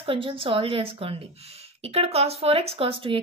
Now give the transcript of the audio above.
కొంచెం సాల్వ్ చేసుకోండి. ఇక్కడ cos 4x cos 2x.